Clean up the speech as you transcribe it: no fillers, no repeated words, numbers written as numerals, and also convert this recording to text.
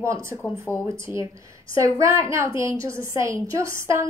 Want to come forward to you. So right now the angels are saying, just stand